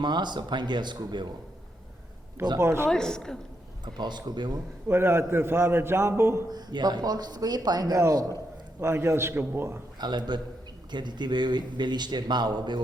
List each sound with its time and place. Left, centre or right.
0.0 s speech: right
2.6 s a man's voice: right
2.9 s a woman's voice: centre
3.8 s speech: right
4.9 s a man's voice: right
6.5 s speech: right
8.8 s a man's voice: right
10.0 s speech: right